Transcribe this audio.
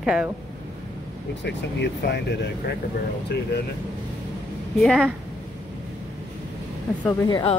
Co. Looks like something you'd find at a Cracker Barrel too, doesn't it? Yeah. What's over here? Oh,